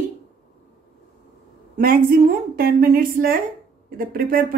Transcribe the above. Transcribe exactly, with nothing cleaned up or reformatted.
Maximum ten மினிட்ஸில் இதை prepare.